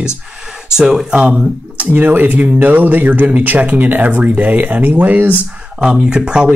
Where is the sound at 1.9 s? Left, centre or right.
Right.